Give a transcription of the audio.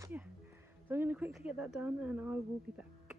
Yeah, so I'm going to quickly get that done and I will be back.